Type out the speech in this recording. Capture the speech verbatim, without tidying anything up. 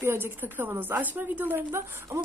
Bir önceki takı kavanozu açma videolarında ama.